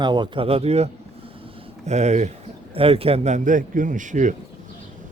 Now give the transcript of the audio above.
Hava kararıyor. Erkenden de gün ışıyor.